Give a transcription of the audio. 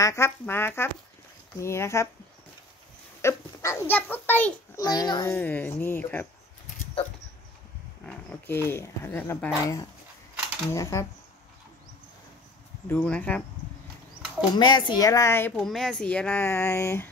ครับมาครับ นี่นะครับ อึ๊บ อย่าไปไม่หน่อย นี่ครับโอเคเอาระบายค่ะนี่นะครับ ดูนะครับ ผมแม่สีอะไร ผมแม่สีอะไร